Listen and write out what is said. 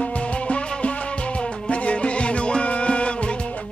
Ajeni ina wangri.